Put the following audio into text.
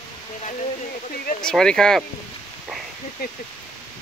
สวัสดีครับ.